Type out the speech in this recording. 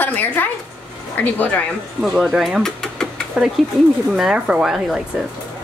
Let them air dry? Or do you blow dry them? We'll blow dry them. But you can keep him in there for a while. He likes it.